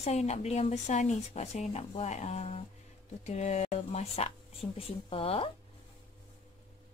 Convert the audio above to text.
Saya nak beli yang besar ni sebab saya nak buat tutorial masak simple-simple.